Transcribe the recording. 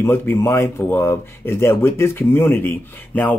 You must be mindful of is that with this community, now.